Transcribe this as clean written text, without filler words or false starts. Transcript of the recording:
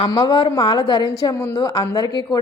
అమ్మవారు మాల ధరించే ముందు అందరికీ కూడా.